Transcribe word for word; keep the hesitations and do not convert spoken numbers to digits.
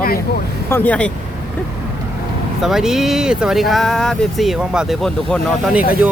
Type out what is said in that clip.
หอมใหญ่ สวัสดี สวัสดีครับ FC ของบ่าวเตยพลทุกคนเนาะตอนนี้ก็อยู่